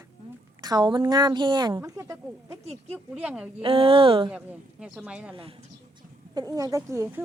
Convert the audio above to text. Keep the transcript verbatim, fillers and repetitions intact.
เขามันงามแฮง มันคือตะกุตะกี้กิ้วกูเลี้ยงอะยี เออ แบบนี้เนี่ยสมัยนั้นน่ะ เป็นอีหยังตะกี้คือ